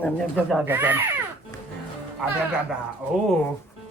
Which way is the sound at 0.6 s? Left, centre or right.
Right.